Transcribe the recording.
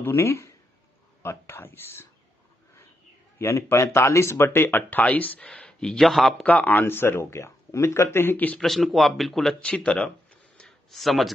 दूनी 28, यानी 45/28 यह आपका आंसर हो गया। उम्मीद करते हैं कि इस प्रश्न को आप बिल्कुल अच्छी तरह समझ।